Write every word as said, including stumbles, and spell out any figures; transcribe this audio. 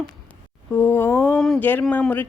ఓం జన్మ.